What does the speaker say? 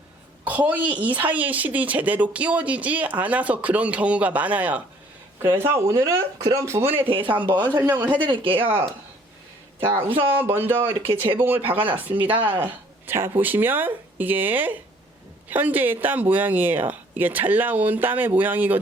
거의 이 사이에 실이 제대로 끼워지지 않아서 그런 경우가 많아요. 그래서 오늘은 그런 부분에 대해서 한번 설명을 해드릴게요. 자, 우선 먼저 이렇게 재봉을 박아놨습니다. 자, 보시면 이게 현재의 땀 모양이에요. 이게 잘 나온 땀의 모양이거든요.